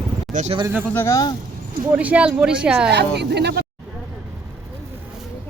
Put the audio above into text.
দেশের বাড়িটা কোন জায়গা? বরিশাল। বরিশাল।